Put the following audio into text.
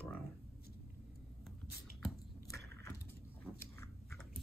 Brown.